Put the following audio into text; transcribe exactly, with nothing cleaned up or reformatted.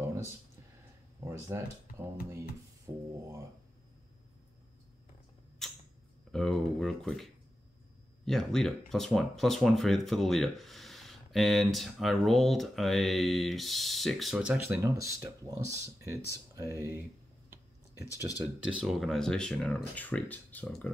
Bonus. Or is that only for... Oh, real quick. Yeah, leader, plus one. Plus one for, for the leader. And I rolled a six, so it's actually not a step loss. It's a, it's just a disorganization and a retreat. So I've got